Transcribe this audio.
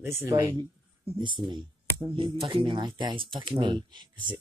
Listen to me. Listen to me. He fucking me like that. He's fucking me.